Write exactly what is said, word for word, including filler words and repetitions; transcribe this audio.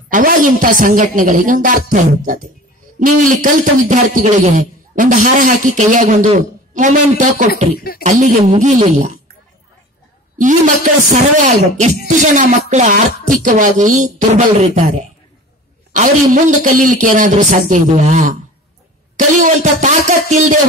ಅವಾಗ ಇಂಥ ಸಂಘಟನೆಗಳಿಗೆ ಒಂದು ಅರ್ಥ ಇರುತ್ತದೆ. ನೀವು ಇಲ್ಲಿ ಕಲಿತ ವಿದ್ಯಾರ್ಥಿಗಳಿಗೆ ಒಂದು ಹಾರ ಹಾಕಿ ಕೈಯಾಗ ಒಂದು ಮೊಮೆಂಟ್ ಕೊಟ್ರಿ, ಅಲ್ಲಿಗೆ ಮುಗಿಲಿಲ್ಲ. ಈ ಮಕ್ಕಳ ಸರ್ವೆ ಆಗ್ಬೇಕು. ಎಷ್ಟು ಜನ ಮಕ್ಕಳು ಆರ್ಥಿಕವಾಗಿ ದುರ್ಬಲರಿದ್ದಾರೆ, ಅವ್ರಿಗೆ ಮುಂದೆ ಕಲೀಲಿಕ್ಕೆ ಏನಾದ್ರೂ ಸಾಧ್ಯ ಇದೆಯಾ? ಕಲಿಯುವಂತ ತಾಕತ್ತಿಲ್ಲದೆ.